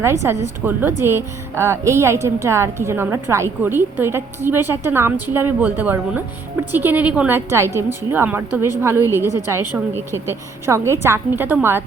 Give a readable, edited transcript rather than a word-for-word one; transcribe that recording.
Suggest করলো যে এই আইটেমটা আর কি যেন আমরা ট্রাই করি। তো এটা কী বেশ একটা নাম ছিল আমি বলতে পারবো না, বাট চিকেনেরই কোনো একটা আইটেম ছিল। আমার তো বেশ ভালোই লেগেছে চায়ের সঙ্গে খেতে, সঙ্গে চাটনিটা তো।